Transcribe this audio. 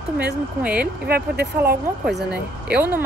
Mesmo com ele e vai poder falar alguma coisa, né? Eu, no